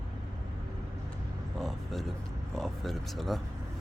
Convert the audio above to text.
Aferin. Aferin sana.